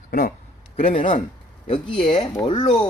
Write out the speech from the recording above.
그러면은 여기에 뭘로